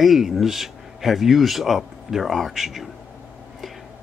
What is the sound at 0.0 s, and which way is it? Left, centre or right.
Speech, centre.